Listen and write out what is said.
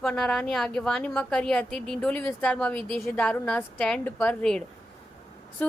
પનારાની આગેવાનીમાં કરી હતી. ડિંડોલી વિસ્તારમાં વિદેશી દારૂના સ્ટેન્ડ પર રેડ.